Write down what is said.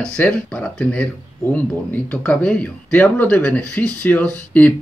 Hacer para tener un bonito cabello. Te hablo de beneficios y